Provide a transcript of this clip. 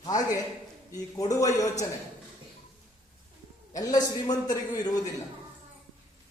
ಹಾಗೆ ಈ ಕೊಡುವ ಯೋಚನೆ ಎಲ್ಲ ಶ್ರೀಮಂತರಿಗೂ ಇರುವುದಿಲ್ಲ.